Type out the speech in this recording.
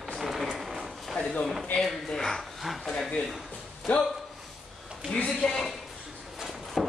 I had to go every day. I got good. Go! Use a K.